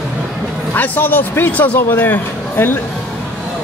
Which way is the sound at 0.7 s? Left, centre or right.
Left.